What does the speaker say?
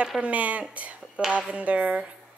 Peppermint, lavender,